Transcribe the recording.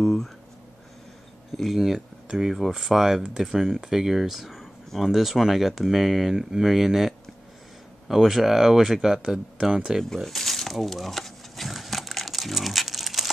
You can get 3, 4, 5 different figures. On this one, I got the Marionette. I wish I got the Dante, but oh well. No.